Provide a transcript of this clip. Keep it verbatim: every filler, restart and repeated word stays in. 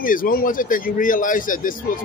When was it that you realized that this was